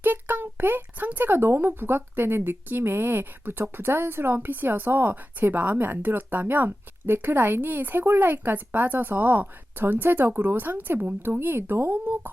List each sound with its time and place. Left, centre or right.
0.0 s a woman's voice: right